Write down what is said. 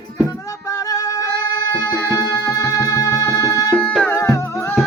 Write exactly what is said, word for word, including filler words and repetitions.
గణన.